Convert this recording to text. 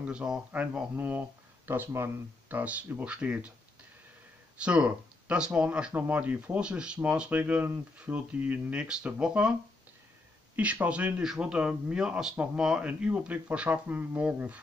Gesagt, einfach nur, dass man das übersteht. So, das waren erst nochmal die Vorsichtsmaßregeln für die nächste Woche. Ich persönlich würde mir erst nochmal einen Überblick verschaffen, morgen.